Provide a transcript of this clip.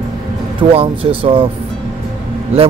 2 ounces of lemon.